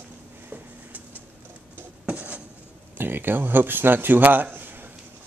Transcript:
There you go. I hope it's not too hot.